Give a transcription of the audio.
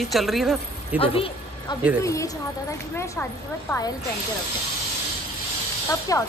ये चल रही है ना, ये देखो, अभी तो ये चाहता था कि मैं शादी के बाद पायल पहन के रखूं, तब क्या होता?